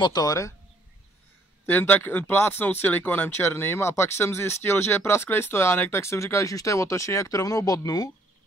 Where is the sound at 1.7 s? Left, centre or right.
Centre.